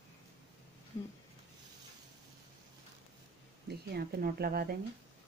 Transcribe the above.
देखिए यहाँ पे नॉट लगा देंगे।